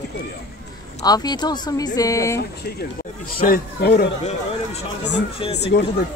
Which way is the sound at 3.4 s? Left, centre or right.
Left.